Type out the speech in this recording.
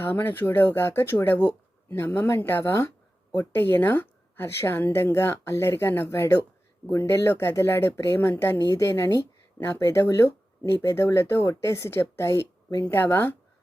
భామను చూడవుగాక చూడవు. నమ్మమంటావా? ఒట్టెయ్యనా? హర్ష అందంగా అల్లరిగా నవ్వాడు. గుండెల్లో కదలాడే ప్రేమంతా నీదేనని నా పెదవులు నీ పెదవులతో ఒట్టేసి చెప్తాయి. వింటావా?